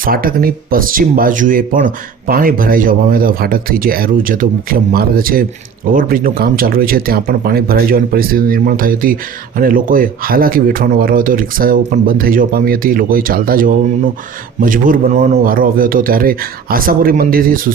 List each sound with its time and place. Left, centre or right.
0.0 s speech: right